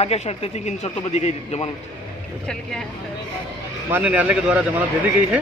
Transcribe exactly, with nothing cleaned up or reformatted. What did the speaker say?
क्या शर्तें थी, किन शर्तों पर दी गई जमानत? चल गया है। माननीय न्यायालय के द्वारा जमानत दे दी गई है।